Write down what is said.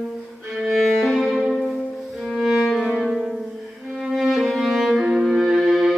(no speech)